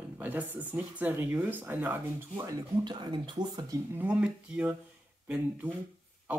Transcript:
Weil das ist nicht seriös. Eine Agentur, eine gute Agentur verdient nur mit dir, wenn du auch